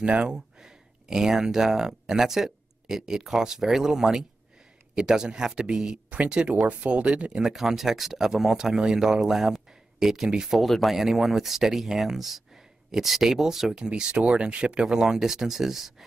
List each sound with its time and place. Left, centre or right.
0.0 s speech: right
7.4 s speech: centre
10.6 s speech: centre